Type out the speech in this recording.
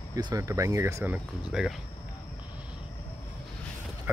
পিছনে একটা ভেঙে গেছে অনেক জায়গা।